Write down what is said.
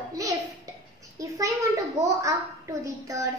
Lift. If I want to go up to the third